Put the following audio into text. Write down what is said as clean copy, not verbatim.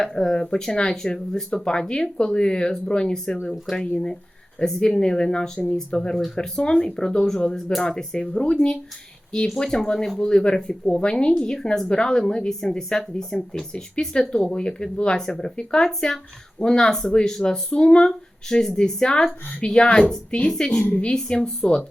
Починаючи в листопаді, коли Збройні сили України звільнили наше місто Герой Херсон і продовжували збиратися і в грудні. І потім вони були верифіковані, їх назбирали ми 88 тисяч. Після того, як відбулася верифікація, у нас вийшла сума 65 тисяч 800.